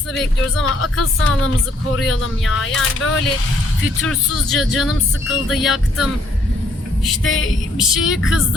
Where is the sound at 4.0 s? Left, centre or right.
Centre.